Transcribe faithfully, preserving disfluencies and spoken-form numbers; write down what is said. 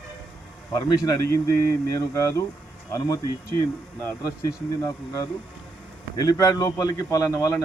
Permission అడిగింది నేను కాదు, అనుమతి ఇచ్చి నా అడ్రస్ చేసింది నాకు కాదు. హెలిప్యాడ్ లోపలికి పలానా వాళ్ళని.